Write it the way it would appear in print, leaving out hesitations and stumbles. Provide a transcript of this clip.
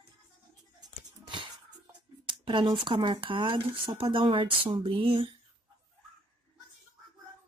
Pra não ficar marcado, só pra dar um ar de sombrinha.